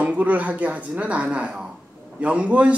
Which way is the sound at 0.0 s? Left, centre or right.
Centre.